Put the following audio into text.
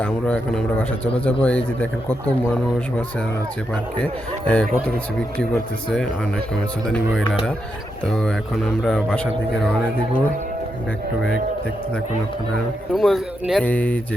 আমরা এখন বাসা চলে যাব। এই যে দেখেন কত মানুষ বসে আছে পার্কে, কত কিছু বিক্রি করতেছে অনেক সুদানি মহিলারা। তো এখন আমরা বাসার দিকে রওনা দিব। Back to back দেখতে থাকুন আপনারা। এই যে।